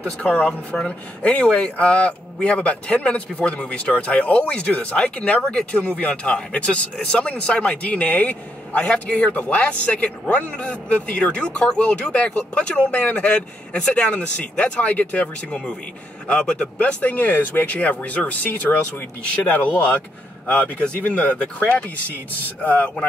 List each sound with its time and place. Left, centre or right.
0.0 s speech: left